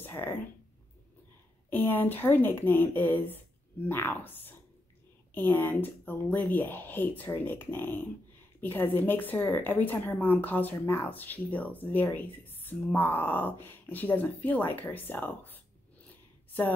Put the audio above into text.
Her. And her nickname is Mouse. And Olivia hates her nickname because it makes her, every time her mom calls her Mouse, she feels very small and she doesn't feel like herself. So